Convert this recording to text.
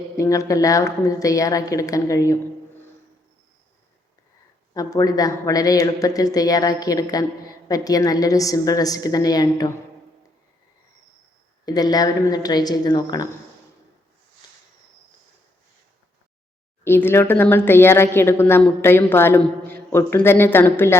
നിങ്ങൾക്കെല്ലാവർക്കും ഇത് തയ്യാറാക്കിയെടുക്കാൻ കഴിയും. അപ്പോൾ ഇതാ വളരെ എളുപ്പത്തിൽ തയ്യാറാക്കിയെടുക്കാൻ പറ്റിയ നല്ലൊരു സിമ്പിൾ റെസിപ്പി തന്നെയാണ് കേട്ടോ. ഇതെല്ലാവരും ഒന്ന് ട്രൈ ചെയ്ത് നോക്കണം. ഇതിലോട്ട് നമ്മൾ തയ്യാറാക്കിയെടുക്കുന്ന മുട്ടയും പാലും ഒട്ടും തന്നെ തണുപ്പില്ലാത്ത.